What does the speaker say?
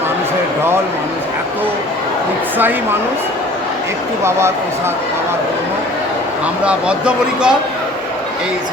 মানুষের ঢল, মানুষ এত উৎসাহী মানুষ একটু বাবার প্রসাদ পাওয়ার জন্য আমরা বদ্ধপরিকর। এই।